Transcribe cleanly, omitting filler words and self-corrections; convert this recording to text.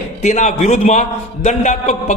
તેના વિરુદ્ધમાં દંડાત્મક.